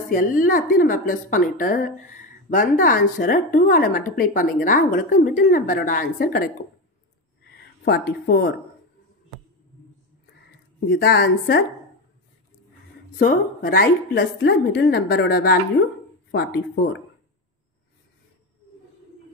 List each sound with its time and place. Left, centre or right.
0.1 s speech: left
10.9 s speech: left
13.2 s speech: left